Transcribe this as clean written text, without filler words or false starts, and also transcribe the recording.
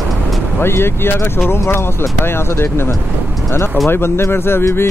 भाई ये किया का शोरूम बड़ा मस्त लगता है यहाँ से देखने में, है ना। और भाई बंदे मेरे से अभी भी।